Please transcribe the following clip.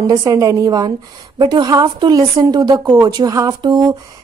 Understand anyone, but you have to listen to the coach. You have to